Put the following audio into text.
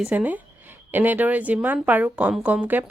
দেখিছেনে? এনেদৰে যিমান পাৰোঁ কম কমকৈ।